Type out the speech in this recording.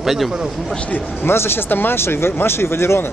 Пойдем. Ну пошли. У нас же сейчас там Маша и Валерона.